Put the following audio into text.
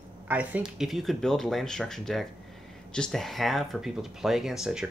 I think if you could build a land destruction deck just to have for people to play against at your